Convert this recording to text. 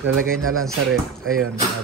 Lalagay na lang sa ref. Ayun.